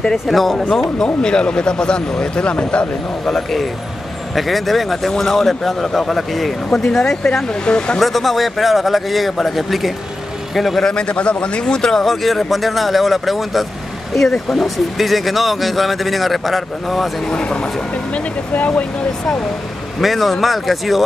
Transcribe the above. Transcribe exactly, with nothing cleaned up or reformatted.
No, no, no, mira lo que está pasando, esto es lamentable, ¿no? Ojalá que el gerente venga, tengo una hora esperándolo acá, ojalá que llegue, ¿no? Continuará esperándolo en todo caso. Un rato más voy a esperar, ojalá que llegue para que explique qué es lo que realmente pasó, porque ningún trabajador quiere responder nada, le hago las preguntas. Ellos desconocen. Dicen que no, que solamente vienen a reparar, pero no hacen ninguna información. Felizmente que fue agua y no desagüe. Menos mal que ha sido